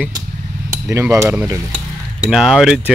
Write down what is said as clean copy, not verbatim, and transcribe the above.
ഇതിനും പകർന്നിട്ടുണ്ട്. പിന്നെ ആ ഒരു